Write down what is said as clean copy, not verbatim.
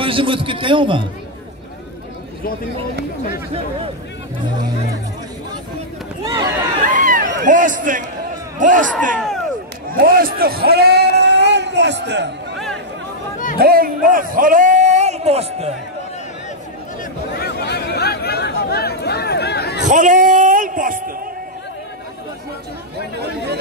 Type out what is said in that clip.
O'zim o'tib ketgan yo'qmi? Bosding, bosding, bosdi, halol bosdi. Bomba halol bosdi. Halol bosdi.